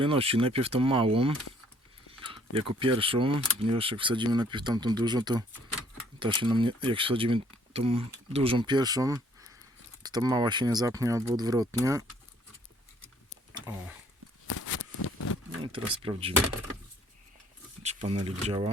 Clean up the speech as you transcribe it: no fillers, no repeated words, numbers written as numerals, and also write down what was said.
Kolejności najpierw tą małą jako pierwszą, ponieważ jak wsadzimy najpierw tamtą dużą, to się nam nie, jak wsadzimy tą dużą pierwszą, to ta mała się nie zapnie albo odwrotnie. O. No i teraz sprawdzimy, czy panelik działa.